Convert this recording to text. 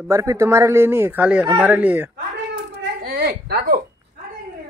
बर्फी तुम्हारे लिए नहीं, खाली हमारे लिए।